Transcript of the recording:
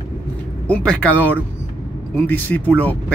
Un pescador, un discípulo.